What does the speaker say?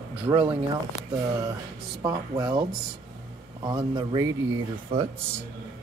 Drilling out the spot welds on the radiator foots.